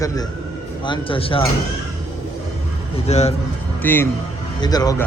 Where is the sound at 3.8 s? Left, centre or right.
Centre.